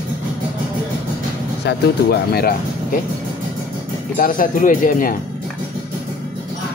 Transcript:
1 2 merah. Oke. Kita reset dulu ECM-nya.